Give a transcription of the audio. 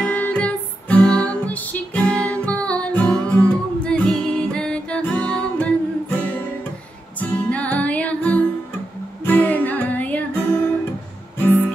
रास्ता मुश्किल मालूम नहीं है कहाँ मंजिल, जीना यहाँ मरना यहाँ।